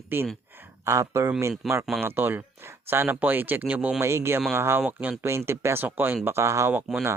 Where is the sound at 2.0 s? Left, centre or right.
Right.